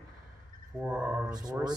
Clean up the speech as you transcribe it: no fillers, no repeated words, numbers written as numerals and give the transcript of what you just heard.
for our source.